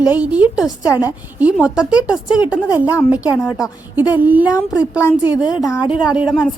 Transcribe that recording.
ഇനിയും ട്വിസ്റ്റാണ്. ഈ മൊത്തത്തിൽ ട്വിസ്റ്റ് കിട്ടുന്നതെല്ലാം അമ്മയ്ക്കാണ് കേട്ടോ. ഇതെല്ലാം പ്രീ പ്ലാൻ ചെയ്ത് ഡാഡിയുടെ മനസ്സിൽ.